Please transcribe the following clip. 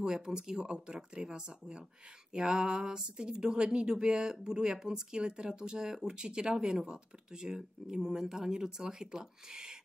Japonského autora, který vás zaujal. Já se teď v dohledné době budu japonské literatuře určitě dál věnovat, protože mě momentálně docela chytla.